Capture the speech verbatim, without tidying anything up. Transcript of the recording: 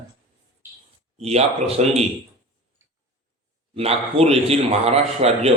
या प्रसंगी नागपूर येथील महाराष्ट्र राज्य.